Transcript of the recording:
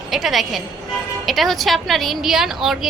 এটা দেখেন, এটা হচ্ছে আপনার ইন্ডিয়ান।